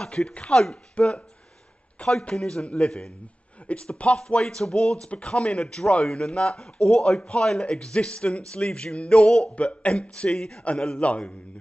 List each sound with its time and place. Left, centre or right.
0.0 s speech: centre
0.9 s speech: left
9.6 s speech: left
11.0 s speech: left